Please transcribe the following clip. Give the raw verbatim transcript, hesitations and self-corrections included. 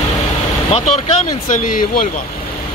Мотор Камминс или Volvo?